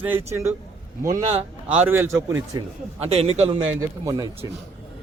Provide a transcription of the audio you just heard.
ఇచ్చిండు, మొన్న 6,000 చొప్పున ఇచ్చిండు. అంటే ఎన్నికలు ఉన్నాయని చెప్పి మొన్న ఇచ్చిండు.